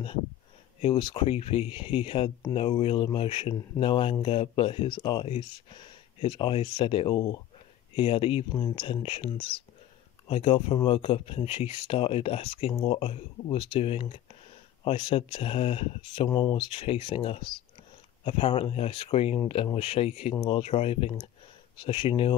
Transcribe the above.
It was creepy. He had no real emotion, no anger, but his eyes. His eyes said it all. He had evil intentions. My girlfriend woke up and she started asking what I was doing. I said to her someone was chasing us. Apparently I screamed and was shaking while driving, so she knew.